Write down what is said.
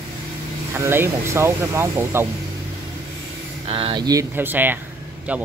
Thanh lý một số cái món phụ tùng zin theo xe cho một.